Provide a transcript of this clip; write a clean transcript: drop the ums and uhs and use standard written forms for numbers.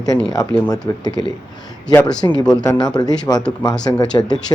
त्यांनी आपले मत व्यक्त केले. याप्रसंगी बोलताना प्रदेश वाहतूक महासंघाचे अध्यक्ष.